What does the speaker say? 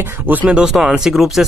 उसमें दोस्तों आंशिक रूप से।